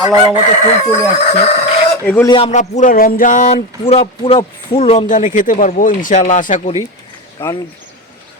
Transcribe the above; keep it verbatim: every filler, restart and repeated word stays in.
আল্লাহর রহমতে ফুল চলে আসছে। এগুলি আমরা পুরো রমজান, পুরো পুরো ফুল রমজানে খেতে পারবো ইনশাআল্লাহ, আশা করি। কারণ।